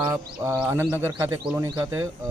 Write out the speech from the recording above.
આનંદનગર ખાતે, કોલોની ખાતે.